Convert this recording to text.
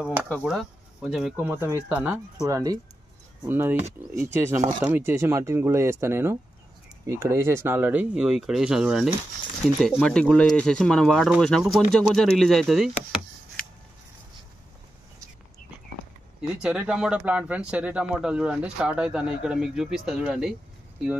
మొక్క కూడా కొంచెం ఎక్కువ మొత్తం ఇస్తానా చూడండి. ఉన్నది ఇచ్చేసిన మొత్తం ఇచ్చేసి మట్టిని గుల్ల చేస్తాను నేను. ఇక్కడ వేసేసిన ఆల్రెడీ, ఇగో ఇక్కడ వేసిన చూడండి. ఇంతే మట్టి గుల్ల వేసేసి మనం వాటర్ పోసినప్పుడు కొంచెం కొంచెం రిలీజ్ అవుతుంది. ఇది cherry tomato plant friends. Cherry టమోటాలు చూడండి స్టార్ట్ అవుతున్నాయి. ఇక్కడ మీకు చూపిస్తా చూడండి. ఇగో.